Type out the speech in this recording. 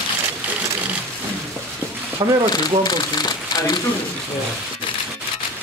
카메라 들고 한번 좀. 아, 이쪽에.